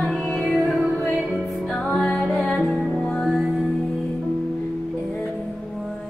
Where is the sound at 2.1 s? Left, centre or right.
Centre.